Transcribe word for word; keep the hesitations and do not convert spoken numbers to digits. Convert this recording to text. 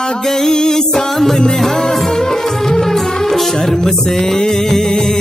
गई सामने, हाँ शर्म से।